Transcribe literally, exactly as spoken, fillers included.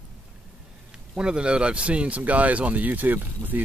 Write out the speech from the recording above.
One other note, I've seen some guys on the YouTube with these.